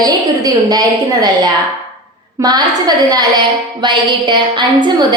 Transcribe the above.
വലിയ ഗുരുതി ഉണ്ടായിരിക്കുന്നതല്ല. മാർച്ച് 14 വൈകിട്ട് 5 മുതൽ.